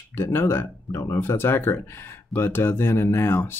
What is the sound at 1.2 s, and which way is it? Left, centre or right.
Speech, left.